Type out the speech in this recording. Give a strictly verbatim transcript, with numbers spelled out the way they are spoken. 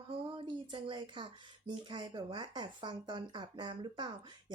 โอ้ดีจังเลยค่ะ มีใครแบบว่าแอบฟังตอนอาบน้ำหรือเปล่า